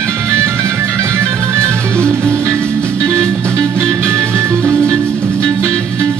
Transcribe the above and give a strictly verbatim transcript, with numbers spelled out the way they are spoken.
(no speech)